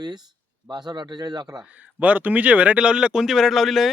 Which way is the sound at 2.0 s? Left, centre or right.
Right.